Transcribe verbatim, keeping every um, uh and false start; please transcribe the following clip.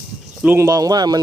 ลุงมองว่ามัน